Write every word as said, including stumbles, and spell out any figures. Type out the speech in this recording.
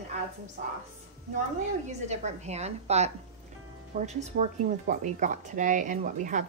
And add some sauce. Normally I would use a different pan, but we're just working with what we got today and what we have.